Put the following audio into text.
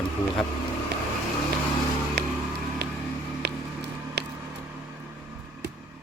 มพูครับ